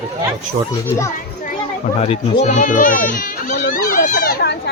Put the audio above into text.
Short લઈ લીધું, પણ આ રીતનું છે મિત્રો કંઈક અહીંયા.